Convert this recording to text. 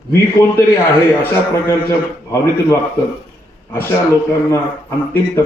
मी कोणतरी आहे अशा प्रकारच्या भावनेतून वागतात, अशा लोकांना अंतिम.